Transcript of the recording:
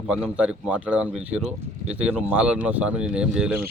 19 తారీఖు మాట్లాడదామని పిలిచారు. పిలిస్తే నువ్వు మాలన్నావు స్వామి, నేను ఏం చేయలేము.